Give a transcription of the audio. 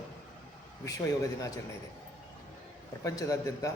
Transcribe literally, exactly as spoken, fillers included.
ವಿಶ್ವ ಯೋಗ ದಿನಾಚರಣೆ ಇದೆ. ಪ್ರಪಂಚದಾದ್ಯಂತ.